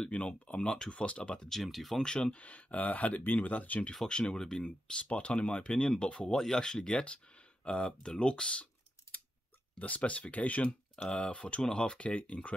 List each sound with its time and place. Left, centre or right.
0.0 s speech: left
1.5 s speech: centre
2.0 s speech: centre
4.1 s speech: centre
9.8 s speech: left
11.0 s speech: centre